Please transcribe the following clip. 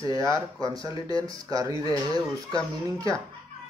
Share कंसोलिडेंस कर ही रहे हैं, उसका मीनिंग क्या?